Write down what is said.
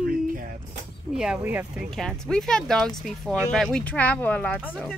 Three cats. Yeah, we have three cats. We've had dogs before, but we travel a lot, so.